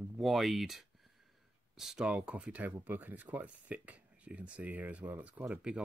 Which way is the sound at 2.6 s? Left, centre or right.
Right.